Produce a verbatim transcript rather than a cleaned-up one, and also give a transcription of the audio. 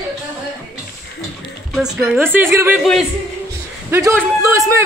Let's go. Let's see who's gonna win, boys. No, George, Lewis, move.